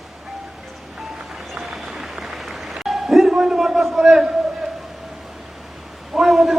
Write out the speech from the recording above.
দীর্ঘদিন মাঠ করে।